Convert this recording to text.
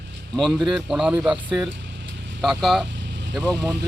মন্দিরের প্রণামী বাক্সের টাকা এবং মন্দির।